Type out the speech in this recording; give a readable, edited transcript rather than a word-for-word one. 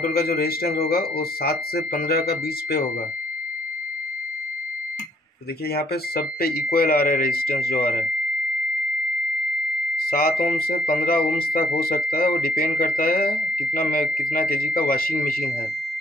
Motor का जो resistance होगा वो 7 से 15 का बीच पे होगा। तो देखिए यहाँ पे सब पे इक्वल आ रहा है रेजिस्टेंस जो आ रहा है, 7 ओम से 15 ओम्स तक हो सकता है। वो डिपेंड करता है कितना केजी का वॉशिंग मशीन है।